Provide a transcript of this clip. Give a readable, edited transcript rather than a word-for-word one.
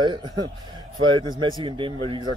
Verhältnismäßig in dem, weil wie gesagt,